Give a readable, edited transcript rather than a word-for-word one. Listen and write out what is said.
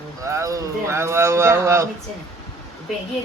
ഇപ്പൊ എനിക്ക്.